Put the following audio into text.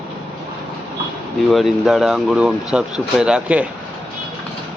દિવાળીના દાડા આંગણું આમ સાફ સફાઈ રાખે.